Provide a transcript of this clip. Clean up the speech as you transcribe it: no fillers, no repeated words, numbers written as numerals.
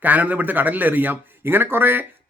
കാനോനിൽ ഇവിടുത്തെ കടലിലെറിയാം. ഇങ്ങനെ കുറേ.